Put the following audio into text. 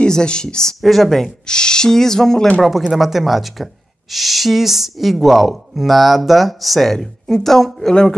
É x. Veja bem, x, vamos lembrar um pouquinho da matemática. X igual nada sério. Então, eu lembro que